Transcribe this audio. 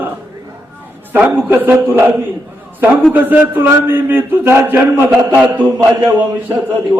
सांगू कसं तुला मी, सांगू कसं तुला मी, मी तुझा जन्मदाता, तू माझ्या वंशाचा दिवा.